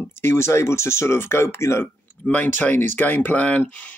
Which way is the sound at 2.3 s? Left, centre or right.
Left.